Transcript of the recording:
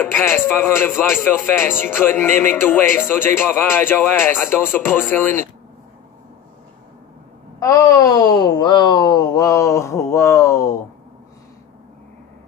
Past 500 vlogs fell fast. You couldn't mimic the wave, so J-Pop hired your ass. I don't suppose telling the Oh, whoa, whoa, whoa.